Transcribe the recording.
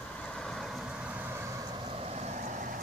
(no speech)